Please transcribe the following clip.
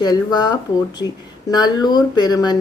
செல்வா போற்றி. நல்லூர் பெருமன்.